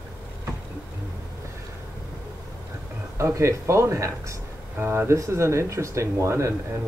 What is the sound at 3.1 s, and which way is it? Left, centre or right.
Speech, right.